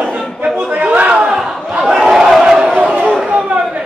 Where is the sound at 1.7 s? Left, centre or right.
Centre.